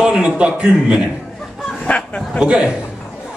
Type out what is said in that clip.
Toinen ottaa 10. Okei.